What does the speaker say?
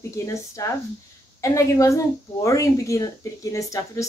Beginner stuff. And like it wasn't boring beginner stuff. It was